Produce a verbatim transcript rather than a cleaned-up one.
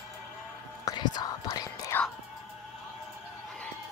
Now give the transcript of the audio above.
그래서 말인데요.